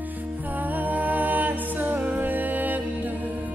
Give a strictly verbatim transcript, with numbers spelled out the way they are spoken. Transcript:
I surrender.